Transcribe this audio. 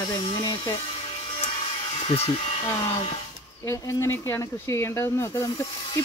അതെങ്ങനെയൊക്കെ കൃഷി എങ്ങനെയൊക്കെയാണ് കൃഷി ചെയ്യേണ്ടതെന്നൊക്കെ നമുക്ക് ഈ.